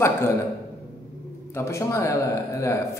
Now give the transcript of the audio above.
Bacana. Dá pra chamar ela, ela é